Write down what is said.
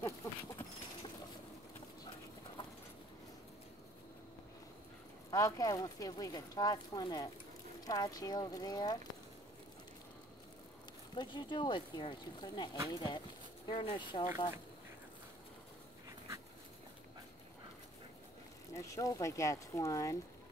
Okay, we'll see if we can toss one at Tachi over there. What'd you do with yours? You couldn't have ate it. Here, Neshoba. Neshoba gets one.